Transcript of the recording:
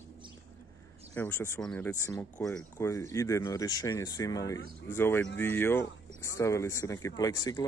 Evo šta su oni recimo, koje idejno rješenje su imali za ovaj dio, stavili su neki pleksiglas.